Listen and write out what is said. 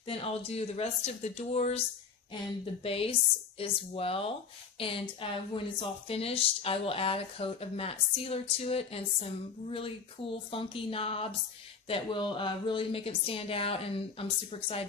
Then I'll do the rest of the doors and the base as well. And when it's all finished, I will add a coat of matte sealer to it and some really cool funky knobs that will really make it stand out. And I'm super excited.